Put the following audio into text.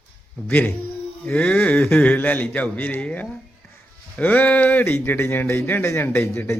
ઊભી રે. એ લે લીજા, ઊભી રે. એ DJ DJ DJ DJ DJ.